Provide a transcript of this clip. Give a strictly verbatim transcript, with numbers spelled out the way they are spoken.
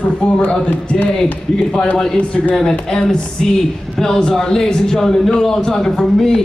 Performer of the day. You can find him on Instagram at M C Belzar. Ladies and gentlemen, no long talking from me.